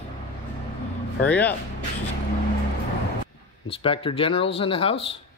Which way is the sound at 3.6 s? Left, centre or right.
Left.